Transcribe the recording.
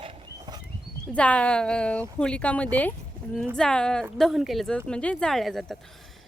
होलिकामध्ये दहन केले जातात, म्हणजे जाळल्या जातात.